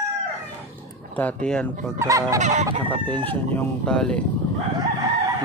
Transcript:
Dati yan, pagka nakatension yung tali.